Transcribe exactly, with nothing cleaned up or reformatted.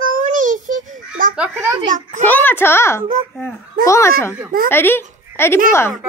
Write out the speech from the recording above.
କୋଉ ମାଛ? କୋଉ ମାଛ? ଏଇଠି ଏଇଠି ପୁଅ।